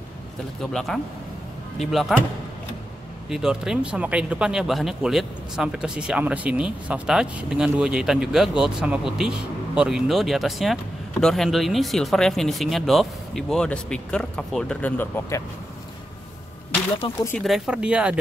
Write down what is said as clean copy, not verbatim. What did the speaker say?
Kita lihat ke belakang. Di belakang di door trim sama kayak di depan ya, bahannya kulit sampai ke sisi armrest ini soft touch dengan dua jahitan juga, gold sama putih. Power window di atasnya, door handle ini silver ya, finishingnya doff. Di bawah ada speaker, cup holder, dan door pocket. Di belakang kursi driver dia ada